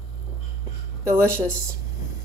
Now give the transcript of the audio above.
Delicious.